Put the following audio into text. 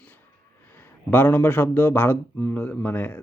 12 নম্বর শব্দ ভারত মানে।